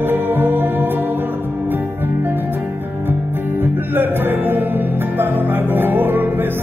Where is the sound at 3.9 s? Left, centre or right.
Right.